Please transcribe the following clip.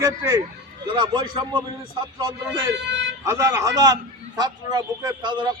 ক্ষেত্রে যারা বৈষম্য বিরোধী ছাত্র আন্দোলনের হাজার হাজার ছাত্ররা বুকের তাজা রক্ত।